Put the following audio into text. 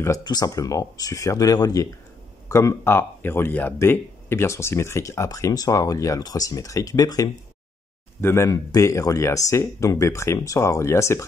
Il va tout simplement suffire de les relier. Comme A est relié à B, eh bien son symétrique A' sera relié à l'autre symétrique B'. De même, B est relié à C, donc B' sera relié à C'.